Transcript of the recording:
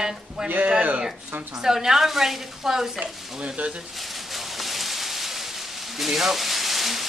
When we're done here. Sometime. So now I'm ready to close it. Only on Thursday? You need help?